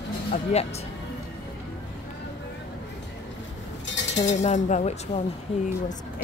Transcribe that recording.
I've yet to remember which one he was